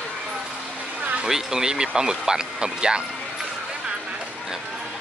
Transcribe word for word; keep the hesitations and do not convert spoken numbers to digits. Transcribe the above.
เฮ้ยตรงนี้มีปลาหมึกปั่นปลาหมึกย่าง นะครับ